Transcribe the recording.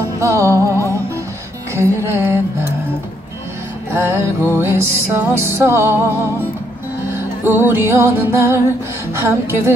너. 그래 난 알고 있었어. 우리 어느 날 함께.